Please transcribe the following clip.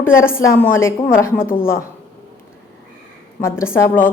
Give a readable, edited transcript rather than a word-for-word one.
കൂട്ടുകാർ, അസ്സലാമു അലൈക്കും വറഹ്മത്തുള്ളാഹി. മദ്രസ വ്ളോഗ്.